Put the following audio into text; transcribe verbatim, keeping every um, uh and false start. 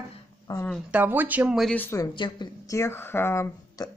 того, чем мы рисуем, тех, тех